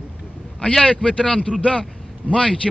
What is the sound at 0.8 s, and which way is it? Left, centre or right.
A man's voice, left.